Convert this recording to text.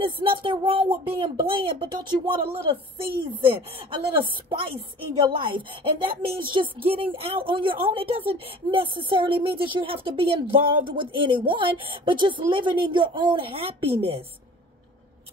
There's nothing wrong with being bland, but don't you want a little season, a little spice in your life? And that means just getting out on your own. It doesn't necessarily mean that you have to be involved with anyone, but just living in your own happiness.